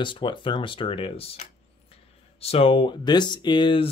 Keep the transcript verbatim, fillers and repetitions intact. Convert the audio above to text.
What thermistor it is. So this is